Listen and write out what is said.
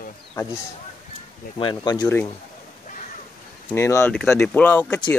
Ajis main Conjuring. Inilah kita di pulau kecil.